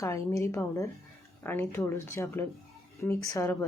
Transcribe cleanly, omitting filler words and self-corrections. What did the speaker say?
काळी मिरी पावडर आणि थोडंसं आपलं मिक्स हर्ब.